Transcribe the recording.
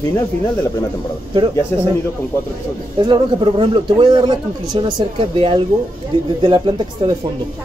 Final, final de la primera temporada. Pero, ya se han ido con 4 episodios. Es la bronca, pero por ejemplo, te voy a dar la conclusión acerca de algo, de la planta que está de fondo.